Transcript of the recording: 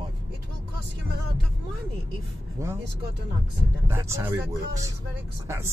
It will cost him a lot of money if he's got an accident. That's how it works. Car is very expensive.